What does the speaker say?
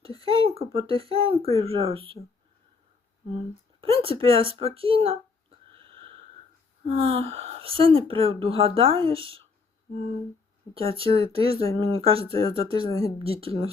Тихенько, потихеньку і вже ось. В принципі, я спокійна. Все не предугадаєш. Я цілий тиждень, мені кажеться, я за тиждень бдительність.